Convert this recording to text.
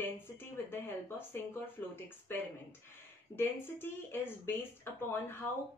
Density with the help of sink or float experiment. Density is based upon how